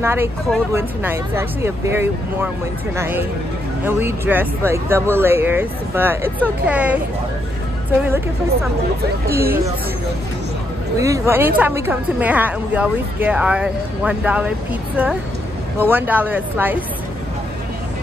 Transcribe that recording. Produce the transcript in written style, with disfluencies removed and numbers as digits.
Not a cold winter night. It's actually a very warm winter night. And we dressed like double layers, but it's okay. So we're looking for something to eat. Anytime we come to Manhattan, we always get our $1 pizza. Well, $1 a slice.